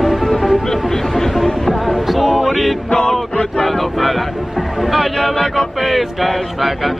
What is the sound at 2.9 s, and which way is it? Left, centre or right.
Music, centre.